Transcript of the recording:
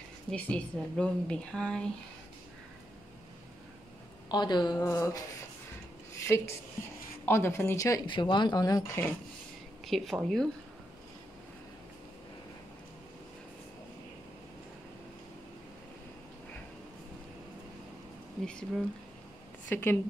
This is the room behind. All the fixed, all the furniture, if you want, owner can keep for you. This room, second.